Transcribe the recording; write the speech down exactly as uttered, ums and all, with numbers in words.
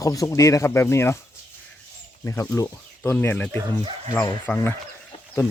ความสุขดีนะครับ แบบนี้เนาะ นี่ครับลูกต้นเนี่ยนะที่ผมเล่าให้ฟังนะ ต้น